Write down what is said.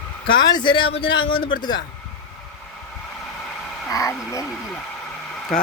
கால் சரியாக போச்சுன்னா அங்கே வந்து படுத்துக்கா. காலிலே முடியல.